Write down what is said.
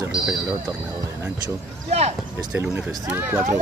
Río Cañaveral, torneo de Nancho, este lunes festivo 4 de